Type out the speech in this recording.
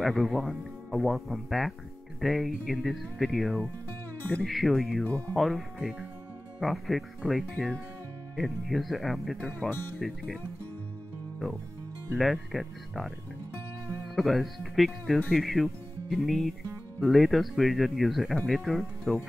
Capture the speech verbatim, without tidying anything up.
Everyone, welcome back. Today in this video, I'm gonna show you how to fix graphics glitches in Yuzu Emulator for Switch games. So let's get started. So guys, to fix this issue, you need latest version Yuzu Emulator. So